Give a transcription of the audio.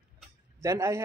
Then I